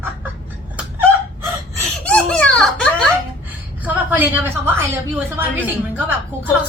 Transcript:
เขาแบบพอเรียนกันไปคำว่า I love you ใช่ไหมพี่สิงห์มันก็แบบคุกเข่า